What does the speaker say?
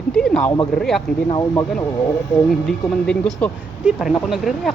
Hindi na ako magre-react, hindi na ako mag-ano, o kung hindi ko man din gusto, hindi pa rin ako nagre-react.